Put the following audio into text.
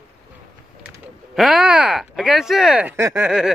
Ha, Akası.